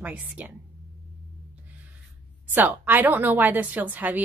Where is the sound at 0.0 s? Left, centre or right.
Right.